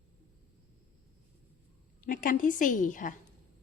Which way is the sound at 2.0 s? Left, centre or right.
Left.